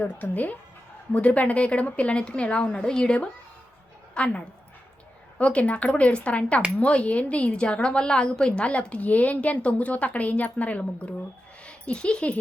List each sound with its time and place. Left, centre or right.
0.0 s a woman's voice: left